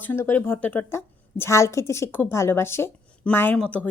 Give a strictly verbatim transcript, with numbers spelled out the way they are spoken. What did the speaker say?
পছন্দ করে ভর্তা টর্তা, ঝাল খেতে সে খুব ভালোবাসে, মায়ের মতো।